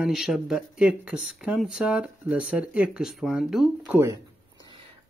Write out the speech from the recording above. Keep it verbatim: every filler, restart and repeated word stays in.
یەکسانیشە بە x کەم چار لەسەر x توان دوو کۆیە.